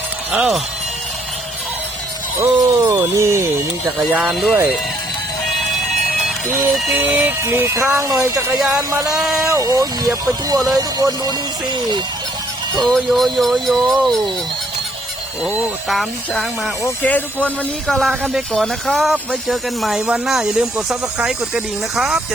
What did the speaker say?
เอ้า โอ้ นี่มีจักรยานด้วย ปีกปีกหลีกทางหน่อยจักรยานมาแล้ว โอ้เหยียบไปทั่วเลยทุกคนดูนี่สิ โอ้โยโยโย โอ้ตามพี่ช้างมา โอเค ทุกคนวันนี้ก็ลากันไปก่อนนะครับ ไว้เจอกันใหม่วันหน้า อย่าลืมกด subscribe กดกระดิ่งนะครับ